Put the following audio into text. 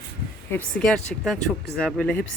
Hepsi gerçekten çok güzel. Böyle hepsi.